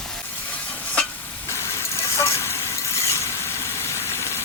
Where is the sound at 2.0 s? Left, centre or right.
Left.